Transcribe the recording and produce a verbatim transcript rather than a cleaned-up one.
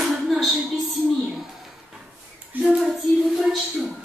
В нашем письме. Давайте его прочтем.